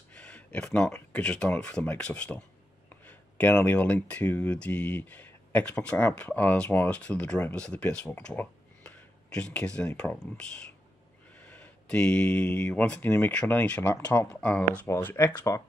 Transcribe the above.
If not, you could just download it from the Microsoft Store. Again, I'll leave a link to the Xbox app as well as to the drivers of the PS4 controller, just in case there's any problems. The one thing you need to make sure that is your laptop as well as your Xbox.